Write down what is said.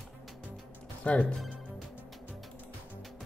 Certo?